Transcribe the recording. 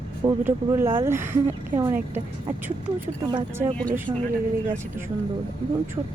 বৌদিটা পুরো লাল কেমন একটা। আর ছোট্ট ছোট্ট বাচ্চা ফুলের সঙ্গে লেগে লেগে আছে, কি সুন্দর, একদম ছোট্ট।